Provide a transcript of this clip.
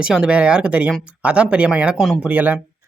விஷயம் வந்து வேறு யாருக்கு தெரியும்? அதான் பெரியம்மா எனக்கும் ஒன்றும் புரியலை.